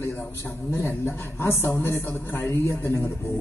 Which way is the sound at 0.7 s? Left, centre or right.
Left.